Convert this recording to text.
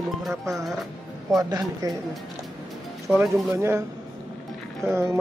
Beberapa wadah nih kayaknya. Soalnya jumlahnya.